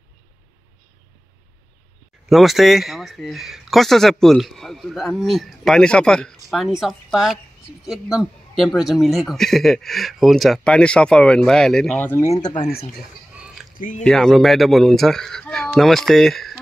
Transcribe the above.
नमस्ते। नमस्ते। कस्तो छ पुल? दामी। पानी सफा? पानी सफा, एकदम टेम्परेचर मिलेको। हुन्छ, पानी सफा भयो भने भइहाल्यो नि। हजुर, मेन त पानी सफा। यहाँ हाम्रो म्याडम हुनुहुन्छ। नमस्ते।